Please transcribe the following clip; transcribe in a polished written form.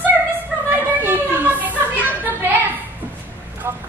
Service provider kaya kami. Kami ang the best.